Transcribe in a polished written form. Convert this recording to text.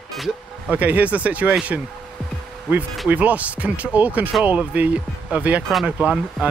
Is it? Okay, here's the situation. We've lost all control of the Ekranoplan,